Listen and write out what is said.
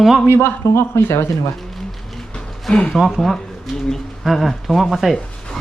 ถั่วงอกมีบ่ถั่วงอกเขาอยู่ใส่ว่าชิ้นหนึ่งวะ ถั่วงอกถั่วงอก มี ถั่วงอกมาใส่